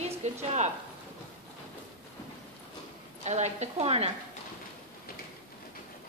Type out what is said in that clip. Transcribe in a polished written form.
Good job. I like the corner.